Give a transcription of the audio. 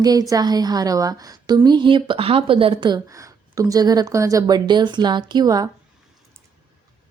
घ्यायचा आहे हा रवा. तुम्ही हा पदार्थ तुमच्या घरात कोणाचा बड्डे असला किंवा.